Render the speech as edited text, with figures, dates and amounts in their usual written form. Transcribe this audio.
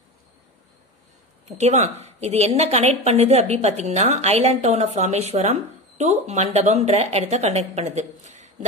ஓகேவா? இது என்ன கனெக்ட் பண்ணுது அப்படி பாத்தீங்கன்னா island town of Rameswaram to மண்டபம்ன்ற இடத்த கனெக்ட் பண்ணுது.